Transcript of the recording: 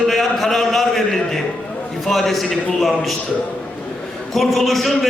Kararlar verildi ifadesini kullanmıştı. Kurtuluşun ve